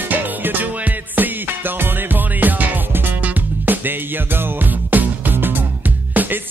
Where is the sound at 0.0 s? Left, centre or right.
Right.